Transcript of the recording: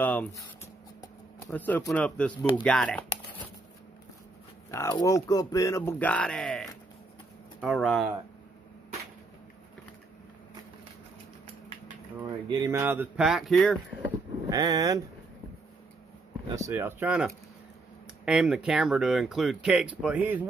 Let's open up this Bugatti. I woke up in a Bugatti. All right. All right, get him out of this pack here. And let's see, I was trying to aim the camera to include Cakes, but he's